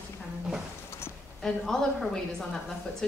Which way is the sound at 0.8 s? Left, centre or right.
Left.